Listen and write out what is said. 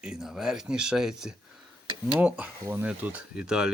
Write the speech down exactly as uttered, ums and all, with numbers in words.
І на верхній шейці. Ну, вони тут Італія.